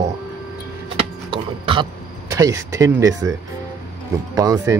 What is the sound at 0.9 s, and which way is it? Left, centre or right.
Mechanisms, centre.